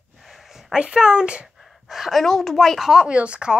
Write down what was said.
I found an old white Hot Wheels car.